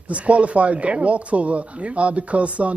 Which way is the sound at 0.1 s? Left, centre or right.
Right.